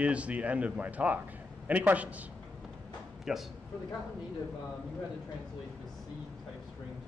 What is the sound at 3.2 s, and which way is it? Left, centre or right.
Speech, centre.